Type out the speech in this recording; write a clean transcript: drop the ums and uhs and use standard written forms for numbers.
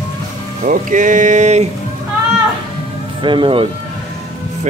אוקיי. יפה מאוד.